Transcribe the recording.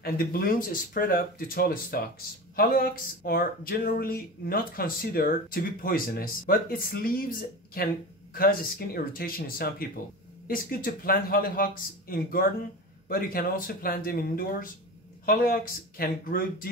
And the blooms spread up the tall stalks. Hollyhocks are generally not considered to be poisonous, but its leaves can cause skin irritation in some people. It's good to plant hollyhocks in garden, but you can also plant them indoors. Hollyhocks can grow